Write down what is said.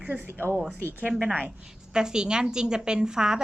คือสีโอสีเข้มไปหน่อย แต่สีงานจริงจะเป็นฟ้า